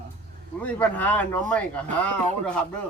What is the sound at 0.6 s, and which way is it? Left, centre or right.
Speech, centre.